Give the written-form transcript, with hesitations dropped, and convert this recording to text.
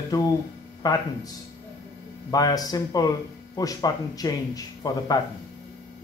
Two patterns by a simple push button change for the pattern.